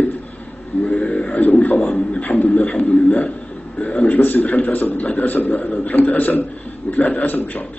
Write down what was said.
وعايز أقول طبعا الحمد لله الحمد لله، أنا مش بس دخلت أسد وطلعت أسد، لا أنا دخلت أسد وطلعت أسد بشرط.